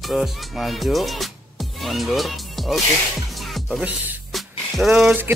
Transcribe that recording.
Terus maju, mundur. Oke, bagus. Terus.